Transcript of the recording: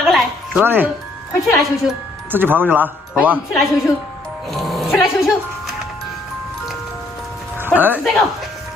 个来？去哪里？快去拿球球！自己跑过去拿，好吧？去拿球球，去拿球球。哎，这个。